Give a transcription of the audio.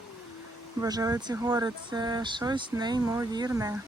Боже, але ці гори — це щось неймовірне.